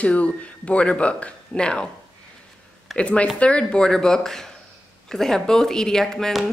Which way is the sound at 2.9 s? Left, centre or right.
Left.